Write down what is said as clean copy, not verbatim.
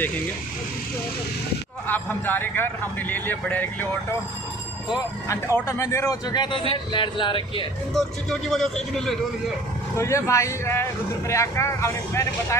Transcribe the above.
देखेंगे। तो अब हम जा रहे घर, हमने ले लिया बड़े के लिए ऑटो। तो ऑटो में देर हो चुका है तो इसे लाइट चला रखी है। इन दो चीज़ों की वजह से इतनी लेट हो रही है। तो ये भाई है रुद्रप्रयाग का, और मैंने बताया।